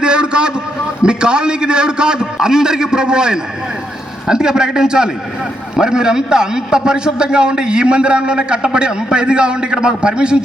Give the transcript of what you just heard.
దేవుడు కాదు, మీ కాలనీకి దేవుడు కాదు, అందరికీ ప్రభు ఆయన. అందుకే ప్రకటించాలి. మరి మీరంతా అంత పరిశుద్ధంగా ఉండి ఈ మందిరాల్లోనే కట్టబడి అంత ఇదిగా ఉండి ఇక్కడ మాకు పర్మిషన్.